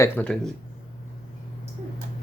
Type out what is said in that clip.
Jak na Gen Z.